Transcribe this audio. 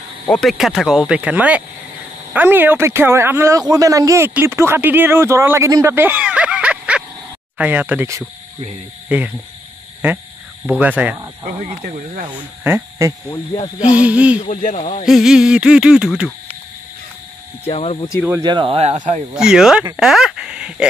অপেক্ষাত থাকক, অপেক্ষাত। মানে আমি অপেক্ষা হয়, আপোনালোকে কৰিব নালাগে, ক্লিপটো কাটি দিয়ে আৰু জোৰা লাগি দিম তাতে। ছায়া এটা দেখিছোঁ এইখিনি, হে বগা ছায়া, হে এইটো এইটো এইটো এইটো। এতিয়া আমাৰ পুঠিৰ কলজা নহয়, আশা। কি? হা।